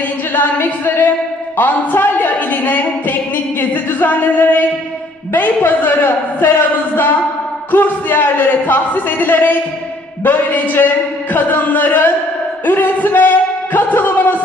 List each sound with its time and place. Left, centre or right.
0.3 s a man's voice: left
7.7 s a man's voice: left